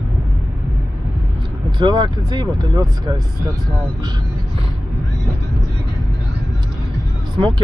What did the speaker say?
Un cilvēki te dzīvo, te ļoti skaists skats no augšas. Smuki.